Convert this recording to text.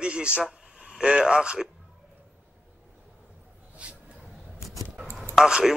Dihiisa.